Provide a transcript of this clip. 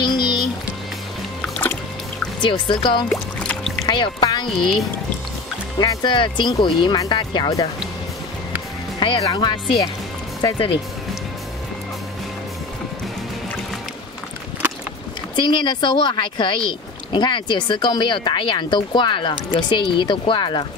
鱼90公，还有斑鱼，你看这金骨鱼蛮大条的，还有兰花蟹在这里。今天的收获还可以，你看90公没有打眼都挂了，有些鱼都挂了。